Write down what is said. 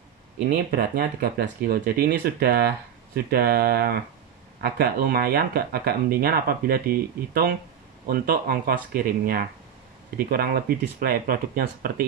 Ini beratnya 13 kilo. Jadi ini sudah agak lumayan, agak mendingan apabila dihitung untuk ongkos kirimnya. Jadi kurang lebih display produknya seperti